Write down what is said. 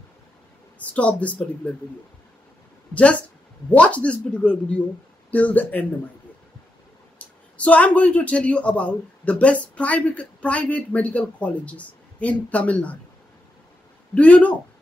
Stop this particular video. Just watch this particular video till the end, my dear. So I'm going to tell you about the best private medical colleges in Tamil Nadu. Do you know?